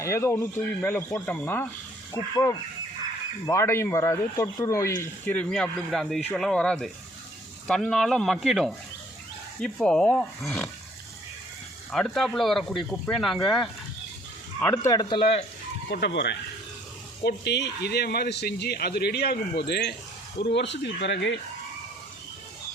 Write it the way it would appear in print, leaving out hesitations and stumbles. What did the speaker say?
ஏதோ ஒன்று தூவி மேலே போட்டோம்னா குப்பை வாடையும் வராது, தொற்று நோய் கிருமி அப்படி இப்படி அந்த இஷ்யூலாம் வராது, தன்னால் மக்கிடும். இப்போது அடுத்தாப்புல வரக்கூடிய குப்பையை நாங்கள் அடுத்த இடத்துல கொட்ட போகிறேன். கொட்டி இதே மாதிரி செஞ்சு அது ரெடியாகும்போது ஒரு வருஷத்துக்கு பிறகு.